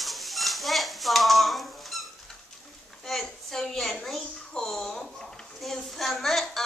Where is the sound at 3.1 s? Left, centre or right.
Centre.